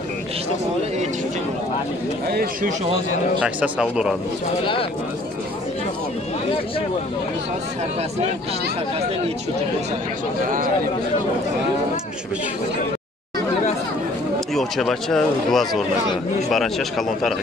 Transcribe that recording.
800 савдо дорад. Yo'qcha bacha 2000 мега. Барачаш калонтар.